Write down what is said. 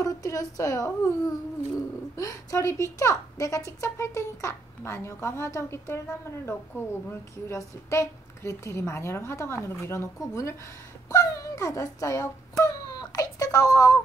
떨어뜨렸어요. 저리 비켜! 내가 직접 할 테니까. 마녀가 화덕에 땔나무를 넣고 우물을 기울였을 때 그레텔이 마녀를 화덕 안으로 밀어넣고 문을 쾅 닫았어요. 쾅! 아이 뜨거워!